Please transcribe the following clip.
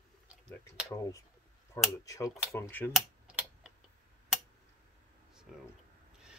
That controls part of the choke function. So.